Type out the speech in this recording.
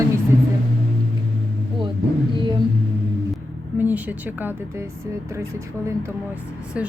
Місяці. От, і мені ще чекати десь 30 хвилин, тому ось сижу.